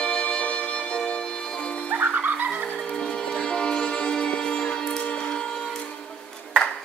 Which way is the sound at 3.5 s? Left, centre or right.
Left.